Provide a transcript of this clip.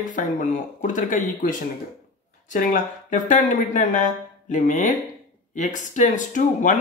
Find பண்ணுவோம் கொடுத்துருக்க ஈக்குவேஷனுக்கு, சரிங்களா? லெஃப்ட் ஹேண்ட் லிமிட்னா என்ன? Limit x tends to 1.